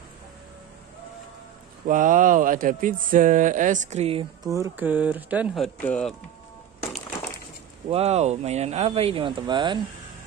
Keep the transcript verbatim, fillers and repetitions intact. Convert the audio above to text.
Wow, ada pizza, es krim, burger, dan hotdog. Wow, mainan apa ini teman-teman?